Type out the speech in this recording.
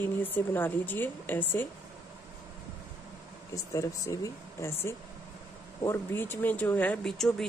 हिस्से बना लीजिए ऐसे, इस तरफ से भी ऐसे, और बीच में जो है बीचों बीच।